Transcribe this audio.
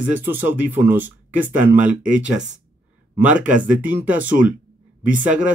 De estos audífonos que están mal hechas. Marcas de tinta azul, bisagras.